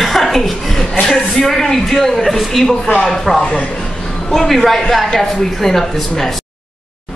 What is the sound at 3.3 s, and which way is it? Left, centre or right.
Speech, centre.